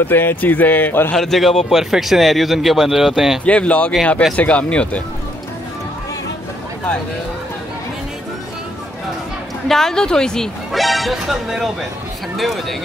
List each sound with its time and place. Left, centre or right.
0.0 s speech: left
1.1 s speech: centre
3.4 s speech: centre
9.7 s speech: centre